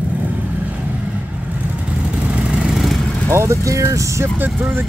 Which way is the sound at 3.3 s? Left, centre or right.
Right.